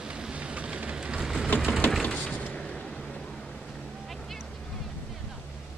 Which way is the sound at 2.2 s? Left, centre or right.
Centre.